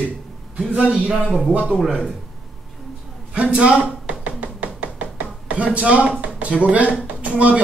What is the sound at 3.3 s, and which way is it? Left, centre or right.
Speech, right.